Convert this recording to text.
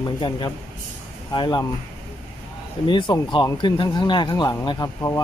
เหมือนกันครับ ท้ายลำ ทีนี้ส่งของขึ้นทั้งข้างหน้าข้างหลังนะครับเพราะว่า